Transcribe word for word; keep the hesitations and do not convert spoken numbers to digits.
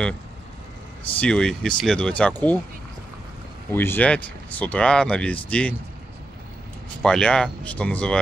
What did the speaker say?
Силой исследовать Оку, уезжать с утра на весь день в поля, что называется.